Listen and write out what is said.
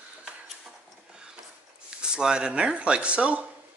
Slide in there like so.